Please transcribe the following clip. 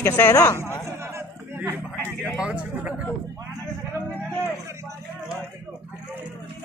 Kasi na.